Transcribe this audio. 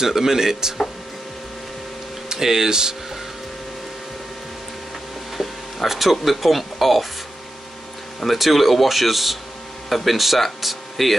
At the minute is I've took the pump off and the two little washers have been sat here.